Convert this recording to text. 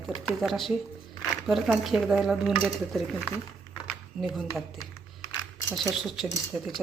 तर ते जराशी परत आणखी एकदा याला धुवून घेतलं तरी पण ती निघून जाते. अशा स्वच्छ दिसतं त्याच्यात.